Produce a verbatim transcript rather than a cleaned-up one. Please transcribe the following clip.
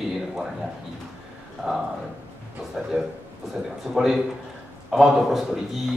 Nebo na nějaký a, v podstatě, v podstatě na cokoliv. A mám to pro sto lidí.